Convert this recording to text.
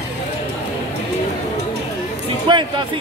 50,